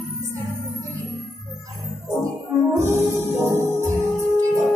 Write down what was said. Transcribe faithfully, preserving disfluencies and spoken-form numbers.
বিচাৰক মণ্ডলী আৰু উপস্থিত। মুখ্যমন্ত্ৰী।